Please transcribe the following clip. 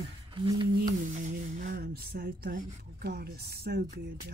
Meaning anyway, and I am so thankful. God is so good, y'all.